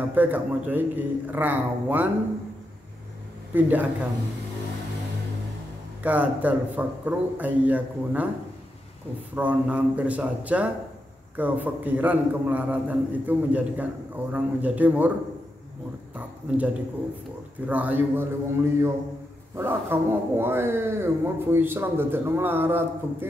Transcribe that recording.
Kabeh gak maca iki rawan pindah agama. Kadal faqru ayyakuna kufron, hampir saja kefakiran, kemelaratan itu menjadikan orang menjadi murtad, menjadi kufur. Dirayu kali wong liya. Malah agama apa wae, mlebu Islam dadekno melarat, bukti.